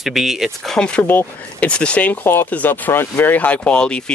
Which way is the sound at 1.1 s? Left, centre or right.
Left.